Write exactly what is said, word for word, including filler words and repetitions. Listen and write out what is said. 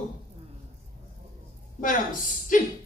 But I'm still.